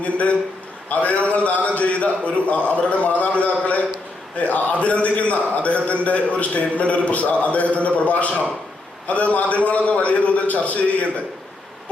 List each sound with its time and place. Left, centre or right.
0.0 s a man's voice: left